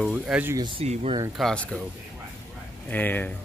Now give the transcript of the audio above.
As you can see, we're in Costco, and